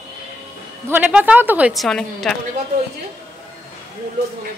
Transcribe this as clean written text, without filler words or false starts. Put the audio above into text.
ধনে পাতাও তো হয়েছে অনেকটা। ধনে পাতা ওই যে মূলো ধনে।